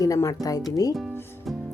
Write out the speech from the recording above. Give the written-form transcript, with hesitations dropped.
ಮಾಡ್ತಾಯಿದ್ದೀನಿ.